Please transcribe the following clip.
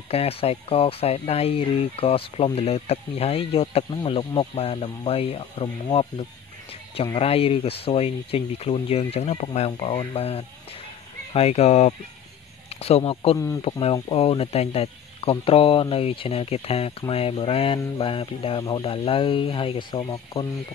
ការខ្សែកខ្សែដៃឬក៏ស្ផ្លុំទៅលើទឹកនេះហើយយកទឹកហ្នឹងមកលុបមុខបាទដើម្បីរងាប់នៅចង្រៃឬក៏សួយចេញពីខ្លួនយើងអញ្ចឹងណាពុកម៉ែបងប្អូនបាទហើយក៏សូមអរគុណពុកម៉ែបងប្អូននៅតែងតែគាំទ្រនៅ Channel គាថាខ្មែរបុរាណបាទពីដើមរហូតដល់ឥឡូវហើយក៏សូមអរគុណ។